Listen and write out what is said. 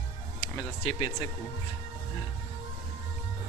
Máme zase těch 5 sekund.